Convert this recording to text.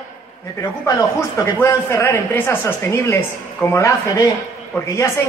Me preocupa lo justo que puedan cerrar empresas sostenibles como la ACB, porque ya se